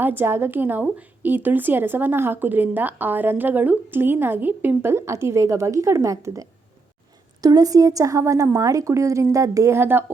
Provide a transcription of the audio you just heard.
ಆ ಜಾಗಕ್ಕೆ ನಾವು ಈ ತುಳಸಿಯ ರಸವನ್ನು ಹಾಕೋದ್ರಿಂದ ಆ ರಂಧ್ರಗಳು ಕ್ಲೀನಾಗಿ ಪಿಂಪಲ್ ಅತಿ ವೇಗವಾಗಿ ಕಡಿಮೆ ಆಗ್ತದೆ. ತುಳಸಿಯ ಚಹಾವನ್ನು ಮಾಡಿ ಕುಡಿಯೋದ್ರಿಂದ ದೇಹದ.